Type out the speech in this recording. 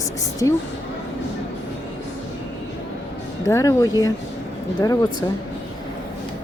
Стіл. Дерево є. Дерево це.